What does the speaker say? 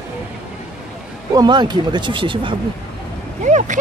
هو monkey ما كتشوفش، شوف حبي.